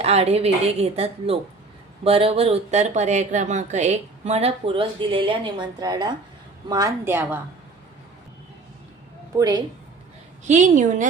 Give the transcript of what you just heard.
आढेवेढे घेतात लोक. बरोबर उत्तर पर्याय क्रमांक 1, मनपूर्वक दिलेल्या निमंत्रणाला मान द्यावा. पुढे, ही न्यून.